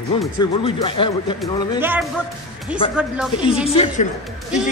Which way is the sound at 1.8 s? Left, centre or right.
Centre.